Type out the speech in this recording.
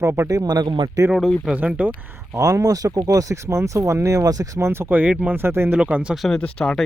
Property. మనకు మట్టి road ఈ ప్రజెంట్ ఆల్మోస్ట్ ఒక 6 months, 1 year, 6 months, ఒక 8 మంత్స్ అయితే ఇందులో కన్స్ట్రక్షన్ అయితే స్టార్ట్.